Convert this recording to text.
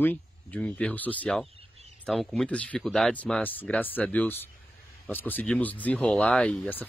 De um enterro social. Estavam com muitas dificuldades, mas graças a Deus nós conseguimos desenrolar e essa